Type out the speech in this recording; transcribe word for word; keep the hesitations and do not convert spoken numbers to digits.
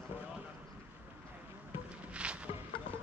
(no speech)